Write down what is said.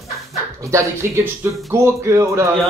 Ich dachte, ich kriege ein Stück Gurke oder.